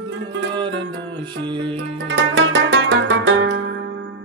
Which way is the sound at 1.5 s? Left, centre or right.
Centre.